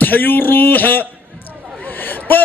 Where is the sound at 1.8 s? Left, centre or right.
Left.